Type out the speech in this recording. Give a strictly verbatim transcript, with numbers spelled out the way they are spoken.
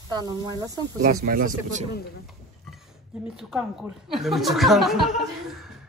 Da, nu mai lăsăm puțin. Lasă, mai lasă puțin. De mițucancuri. De mițucancuri.